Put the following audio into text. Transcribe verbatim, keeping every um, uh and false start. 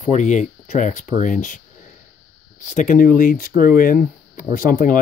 forty-eight tracks per inch. Stick a new lead screw in or something like